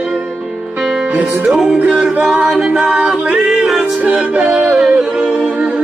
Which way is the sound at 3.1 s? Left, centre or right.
Right.